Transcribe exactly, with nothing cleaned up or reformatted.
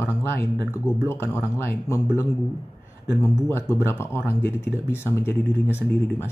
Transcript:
Orang lain dan kegoblokan orang lain membelenggu dan membuat beberapa orang jadi tidak bisa menjadi dirinya sendiri di masyarakat.